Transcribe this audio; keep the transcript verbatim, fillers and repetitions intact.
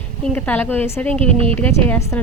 ఇంకా తలకు వేసాడు. ఇంక ఇవి నీట్గా చేస్తున్నాడు.